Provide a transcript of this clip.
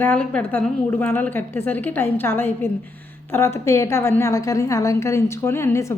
విగ్రహాలకు పెడతాను. 3 మాలలు కట్టేసరికి టైం చాలా అయిపోయింది. తర్వాత పీట అవన్నీ అలంకరించుకొని అన్నీ.